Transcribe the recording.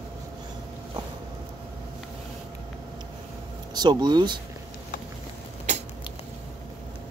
So Blues.